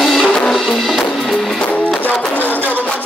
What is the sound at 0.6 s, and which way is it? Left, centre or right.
Drum, centre.